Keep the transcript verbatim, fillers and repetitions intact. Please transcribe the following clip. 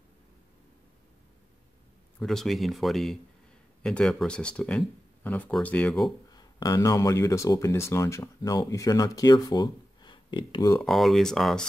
We're just waiting for the entire process to end, and of course there you go. And normally you just open this launcher. Now if you're not careful, it will always ask.